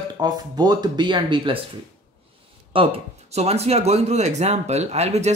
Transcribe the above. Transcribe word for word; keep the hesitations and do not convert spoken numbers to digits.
Of both B and B plus tree. Okay, so once we are going through the example, I'll be just